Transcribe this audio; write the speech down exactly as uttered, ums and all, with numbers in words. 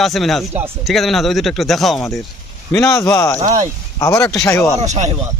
আছে মিনহাজ। দুইটা আছে। ঠিক আছে মিনহাজ, ওই দুটো একটু দেখাও আমাদের। মিনহাজ ভাই, ভাই। আবার একটা শাহিওয়াল। আবারও শাহিওয়াল।